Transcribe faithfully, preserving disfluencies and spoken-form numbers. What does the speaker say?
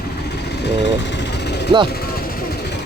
ഓ എന്നാ.